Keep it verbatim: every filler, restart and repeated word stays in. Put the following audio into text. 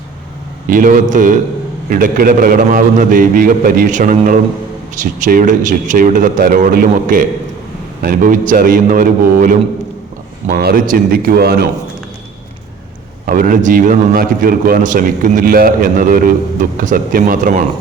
ഈ ലോകത്ത് ഇടയ്ക്കിടെ പ്രകടമാകുന്ന ദൈവിക പരീക്ഷണങ്ങളും ശിക്ഷയുടെ ശിക്ഷയുടെ തലോടലുമൊക്കെ അനുഭവിച്ചറിയുന്നവർ പോലും മാറി ചിന്തിക്കുവാനോ അവരുടെ ജീവിതം നന്നാക്കി തീർക്കുവാനോ ശ്രമിക്കുന്നില്ല എന്നതൊരു ദുഃഖ സത്യം മാത്രമാണ്.